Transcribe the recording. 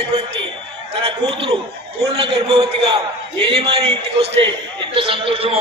తన కూతురు పూర్ణ గర్భవతిగా యజమాని ఇంటికి వస్తే ఎంత సంతోషమో.